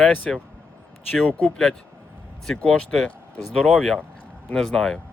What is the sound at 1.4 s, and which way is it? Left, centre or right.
Speech, centre.